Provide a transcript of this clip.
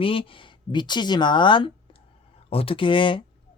미치지만 어떻게?